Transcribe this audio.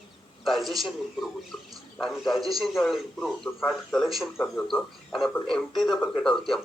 Digestion improve होतं आणि digestion ज्यावेळेला इम्प्रूव्ह होतं, फॅट कलेक्शन कमी होतं आणि आपण एम्प्टी the बकेटावरती.